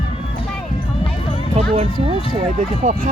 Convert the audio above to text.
ขบวนสวยๆโดยเฉพาะ